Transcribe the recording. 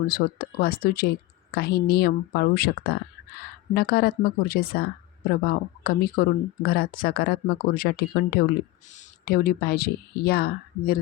वास्तूचे काही नियम पाळू शकता. नकारात्मक ऊर्जेचा प्रभाव कमी करून घरात सकारात्मक ऊर्जा टिकून ठेवली पाहिजे. या.